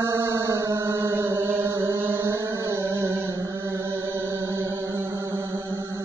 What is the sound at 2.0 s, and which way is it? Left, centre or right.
Music, right.